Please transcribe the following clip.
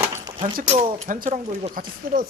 벤츠랑도 이거 같이.